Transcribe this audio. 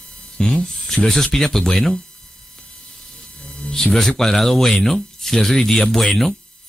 Si lo hace Ospina, pues bueno. Si lo hace Cuadrado, bueno. Si lo hace Lidia, bueno.